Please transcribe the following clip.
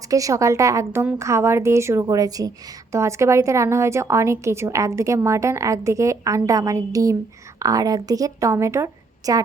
আজকে সকালটা একদম খাবার দিয়ে শুরু করেছি। তো আজকে বাড়িতে রান্না হয়েছে অনেক কিছু, একদিকে মাটন, একদিকে আন্ডা মানে ডিম, আর একদিকে টমেটোর।